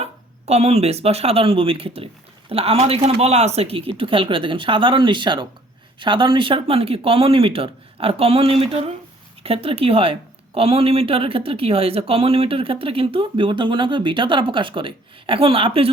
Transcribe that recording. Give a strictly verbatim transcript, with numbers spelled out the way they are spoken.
Common base বা সাধারণ ভূমির ক্ষেত্রে। তাহলে আমার এখানে বলা আছে কি, একটু খেয়াল করে দেখেন, সাধারণ নিঃসারক। সাধারণ নিঃসারক মানে কি? Common emitter. আর কমন ইমিটর ক্ষেত্রে কি হয়? কমন ইমিটারের ক্ষেত্রে কি হয় যে কমন ইমিটারের ক্ষেত্রে কিন্তু বিবর্ধন গুণাঙ্ক বিটা দ্বারা প্রকাশ করে। এখন আপনি।